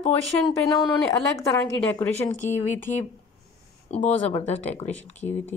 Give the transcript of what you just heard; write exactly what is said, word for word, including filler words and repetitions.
Portion पे ना उन्होंने अलग तरह की डेकोरेशन की हुई थी, बहुत ज़बरदस्त डेकोरेशन की हुई थी।